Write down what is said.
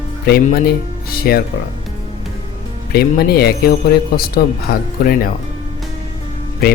প্রেম মানে শেয়ার করা। প্রেম মানে একে অপরের কষ্ট ভাগ করে নেওয়া। প্রেম।